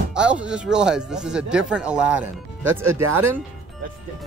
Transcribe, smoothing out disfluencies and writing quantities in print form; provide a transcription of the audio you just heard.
I also just realized this is a different Aladdin. That's Aladdin? That's